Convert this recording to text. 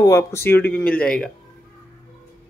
वो आपको COD भी मिल जाएगा।